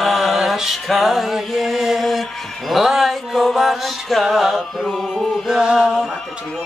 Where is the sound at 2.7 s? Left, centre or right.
Centre.